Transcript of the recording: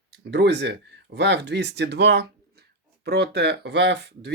Друзі, ВЕФ 202 проти ВЕФ.